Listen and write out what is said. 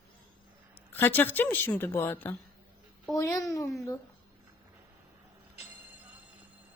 Kaçakçı mı şimdi bu adam? Oyun dondu.